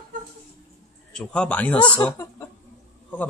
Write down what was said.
저 화 많이 났어. 화가.